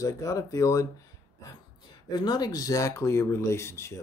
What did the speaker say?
I got a feeling there's not exactly a relationship.